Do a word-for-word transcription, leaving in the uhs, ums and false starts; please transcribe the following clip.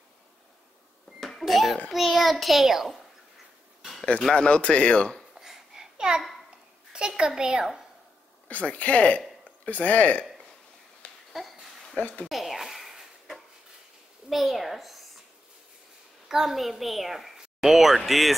This be a tail. It's not no tail. Yeah, Tinkerbell. It's a cat. It's a hat. That's the bear. Bears. Gummy bear. More Disney.